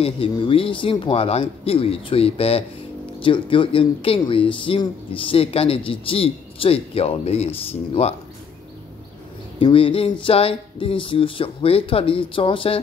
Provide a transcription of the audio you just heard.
的行为审判人，彼位做爸，就著用敬畏心，伫世间的日子做桥明的生活。因为恁知，恁受赎回脱离祖先。